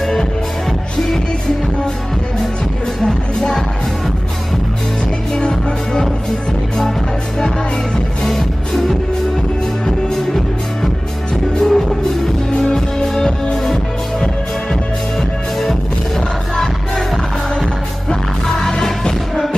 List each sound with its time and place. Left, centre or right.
0.0 s music: centre
3.0 s music: centre
5.4 s music: left
8.3 s music: centre
11.5 s music: centre
18.7 s music: left